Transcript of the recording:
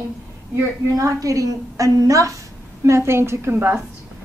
You're not getting enough methane to combust.